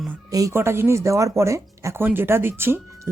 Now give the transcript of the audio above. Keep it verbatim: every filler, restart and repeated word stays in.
এই কটা জিনিস দেওয়ার পরে এখন যেটা দিচ্ছি।